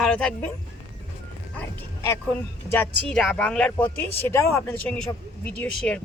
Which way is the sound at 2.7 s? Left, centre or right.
Centre.